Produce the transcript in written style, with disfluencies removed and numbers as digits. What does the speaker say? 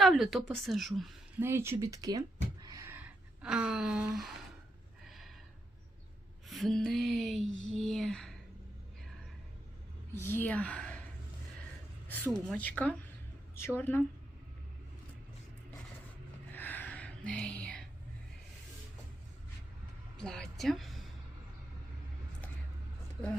Ставлю, то посажу. В неї чобітки. В неї є сумочка чорна. В неї плаття.